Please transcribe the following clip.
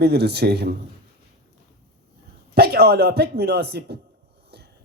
Biliriz şeyhim. Pek âlâ, pek münasip.